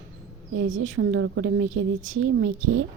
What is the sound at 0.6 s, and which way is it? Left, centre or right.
A woman's voice, right.